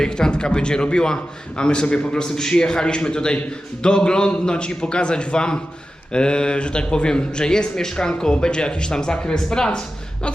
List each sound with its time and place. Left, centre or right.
0.0 s speech: left